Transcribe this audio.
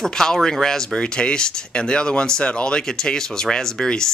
Overpowering raspberry taste, and the other one said all they could taste was raspberry.